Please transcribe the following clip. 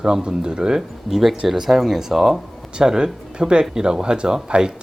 그런 분들을 미백제를 사용해서 치아를 표백이라고 하죠. 밝게.